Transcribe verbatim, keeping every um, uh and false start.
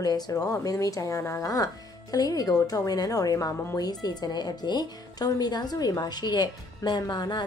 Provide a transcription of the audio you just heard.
လဲဆိုတော့ မင်းသမီးဒိုင်ယာနာက ကလေးတွေကို တော်ဝင်နန်းတော်ထဲမှာ မမွေးစေချင်တဲ့အပြင် တော်ဝင်မိသားစုတွေမှာရှိတဲ့ မန်မာန